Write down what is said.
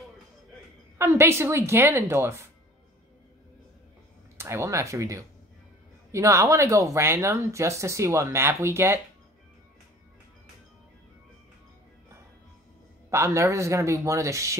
I'm basically Ganondorf. Alright, what map should we do? You know, I want to go random just to see what map we get. But I'm nervous it's going to be one of the